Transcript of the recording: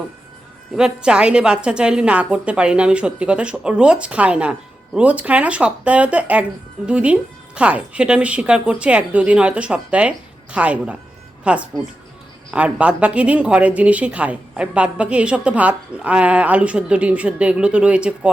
এবার চাইলে, বাচ্চা চাইলে না করতে পারি না আমি, সত্যি কথা। রোজ খায় না, রোজ খায় না, সপ্তাহে হয়তো এক দুদিন খায়, সেটা আমি স্বীকার করছি। এক দুদিন হয়তো সপ্তাহে খায় ওরা ফাস্টফুড, আর বাদ বাকি দিন ঘরের জিনিসই খায়। আর বাদ বাকি এইসব তো ভাত, আলু সেদ্ধ, ডিম সেদ্ধ, এগুলো তো রয়েছে।